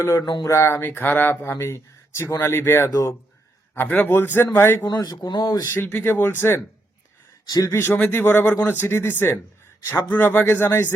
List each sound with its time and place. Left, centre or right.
0.0 s speech: left
0.8 s speech: left
2.9 s speech: left
3.8 s a man's voice: left
4.9 s speech: left
5.6 s a man's voice: left
7.5 s speech: left
7.8 s a man's voice: left